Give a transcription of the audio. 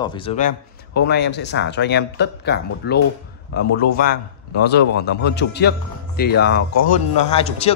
Ở phía dưới em. Hôm nay em sẽ xả cho anh em tất cả một lô vang, nó rơi vào khoảng tầm hơn chục chiếc, thì có hơn 20 chiếc.